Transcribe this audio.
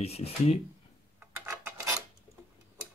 Ici.